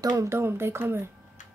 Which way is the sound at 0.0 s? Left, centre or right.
Right.